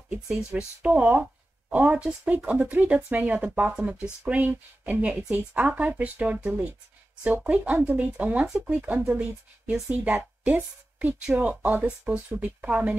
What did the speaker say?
It says restore, or just click on the three dots menu at the bottom of your screen, and here it says archive, restore, delete. So click on delete, and once you click on delete, you'll see that this picture or this post will be permanent.